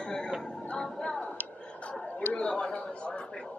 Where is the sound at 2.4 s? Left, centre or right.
Left.